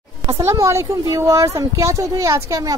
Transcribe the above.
আসসালামু আলাইকুম ভিউয়ার্স, আমি কেয়া চৌধুরী। আজকে আমি